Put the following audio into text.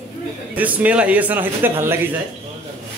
যিটো স্মেল আহি আছে ন, সেইটোতে ভাল লাগি যায়।